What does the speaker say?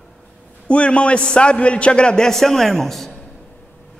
O irmão é sábio, ele te agradece, não é, irmãos?